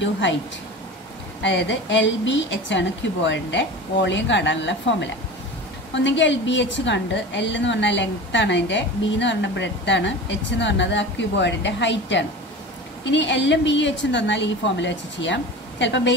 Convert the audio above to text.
Height, അതായത് LBH ആണ് ക്യൂബോയിഡിന്റെ volume കാണാനുള്ള ഫോർമുല. ഒന്നെങ്കിൽ LBH കണ്ട്, എൽ എന്ന് പറഞ്ഞാൽ ലെങ്ത് ആണ് അതിന്റെ, ബി എന്ന് പറഞ്ഞാൽ ബ്രെഡ്ത്ത് ആണ്, എച്ച് എന്ന് പറഞ്ഞത് ആ ക്യൂബോയിഡിന്റെ ഹൈറ്റ് ആണ്. ഇനി എല്ലും ബി എച്ചും തന്നാൽ ഈ ഫോർമുല വെച്ച് ചെയ്യാം. ചിലപ്പോൾ.